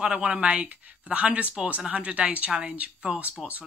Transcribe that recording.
What I want to make for the 100 Sports and 100 Days Challenge for Sports for